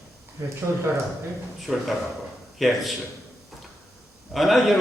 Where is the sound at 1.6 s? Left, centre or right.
Centre.